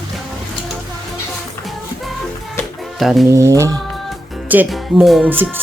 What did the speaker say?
ตอนนี้7โมง